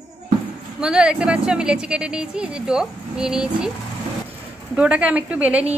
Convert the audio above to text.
বন্ধুরা দেখতে পাচ্ছ আমি লেচি কেটে নিয়েছি, এই যে ডো নিয়ে নিয়েছি। ডোটাকে আমি একটু বেলে নিয়ে।